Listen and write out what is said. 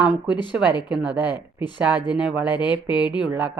നാം കുരിശ് വരയ്ക്കുന്നത് പിശാചിന് വളരെ പേടിയുള്ള.